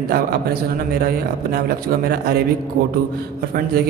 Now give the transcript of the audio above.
आपने सुना ना, मेरा ये अपने आप लग चुका मेरा अरेबिक कोटू। और फ्रेंड्स देखिए।